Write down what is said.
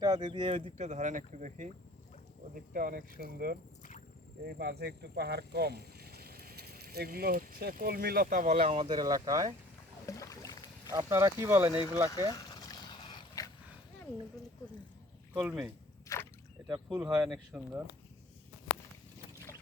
দিদি ওই দিকটা ধরেন একটু দেখি, ওদিকটা অনেক সুন্দর। এই মাঝে একটু পাহাড় কম। এগুলো হচ্ছে কলমিলতা বলে আমাদের এলাকায়। আপনারা কি বলেন এইগুলাকে? কলমি। এটা ফুল হয় অনেক সুন্দর।